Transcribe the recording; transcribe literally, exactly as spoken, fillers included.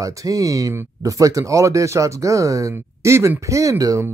Team, deflecting all of Deadshot's gun, even pinned him.